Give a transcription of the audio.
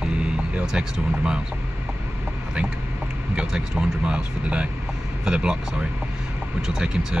It'll take us to 100 miles, I think. I think it'll take us to 100 miles for the day, for the block, sorry, which will take him to